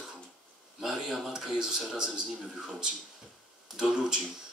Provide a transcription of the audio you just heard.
Maria, Matka Jezusa, razem z nimi wychodzi do ludzi.